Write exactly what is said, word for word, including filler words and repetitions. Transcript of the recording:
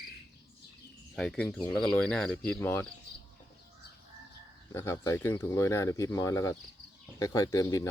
ใส่ครึ่งถุงแล้วก็โรยหน้าด้วย peat moss นะครับ ใส่ครึ่งถุงโรยหน้าด้วย peat moss แล้วก็ ค่อยๆเติมดิน